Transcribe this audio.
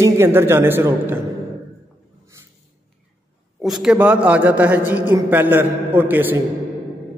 के अंदर जाने से रोकता है। उसके बाद आ जाता है जी इम्पेलर और केसिंग।